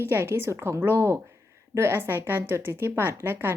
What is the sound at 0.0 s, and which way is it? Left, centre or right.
Speech, right.